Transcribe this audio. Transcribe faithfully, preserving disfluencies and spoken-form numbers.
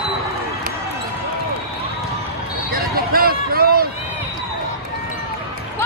Get a good pass, girls.